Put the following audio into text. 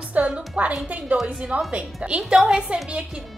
Custando R$ 42,90. Então recebi aqui